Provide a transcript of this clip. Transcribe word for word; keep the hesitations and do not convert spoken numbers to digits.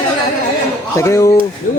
တကယ်ကို